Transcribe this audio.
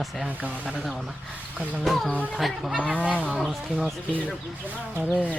আছে আঁকা বাঁকাটা যাবো না, করলাম যখন থাকবো মস্কি মস্কি আরে।